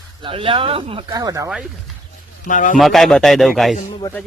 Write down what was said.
મકાઈ બતાવી દઉં ગાઈસ.